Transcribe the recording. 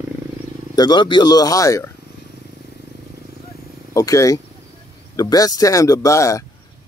They're going to be a little higher. Okay? The best time to buy